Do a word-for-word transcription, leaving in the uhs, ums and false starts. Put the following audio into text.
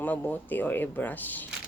Mabuti or i-brush.